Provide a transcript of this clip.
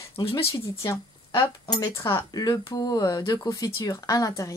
Donc je me suis dit, tiens, hop, on mettra le pot de confiture à l'intérieur.